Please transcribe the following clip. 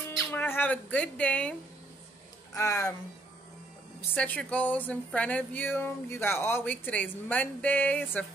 Have a good day. Set your goals in front of you. You got all week. Today's Monday. It's a